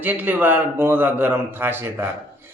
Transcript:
કેટલી વાર ગોંદા ગરમ થાશે તાર?